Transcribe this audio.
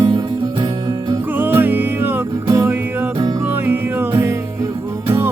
কইও কইও কইও রে।